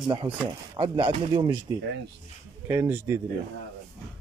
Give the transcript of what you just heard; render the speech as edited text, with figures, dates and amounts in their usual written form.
عندنا حسين، عندنا اليوم جديد، كاين جديد اليوم.